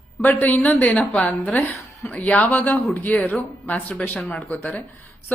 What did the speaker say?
But ಇನ್ನೊಂದೇನಪ್ಪಾ ಅಂದ್ರೆ, ಯಾವಾಗ ಹುಡುಗಿಯರು ಮ್ಯಾಸ್ಟರ್ಬೇಷನ್ ಮಾಡ್ಕೋತಾರೆ, ಸೊ.